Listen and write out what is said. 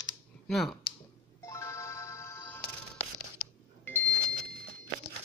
No.